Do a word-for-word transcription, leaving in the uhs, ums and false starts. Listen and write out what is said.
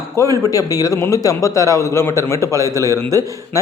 கோவில்பட்டி அப்படிங்கிறது முந்நூற்றி ஐம்பத்தாறாவது கிலோமீட்டர் மேட்டுப்பாளையத்தில் இருந்து.